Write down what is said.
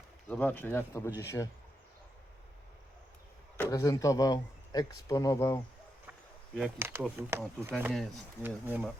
Zobaczę, jak to będzie się prezentował, eksponował, w jaki sposób. O, tutaj nie jest, nie ma.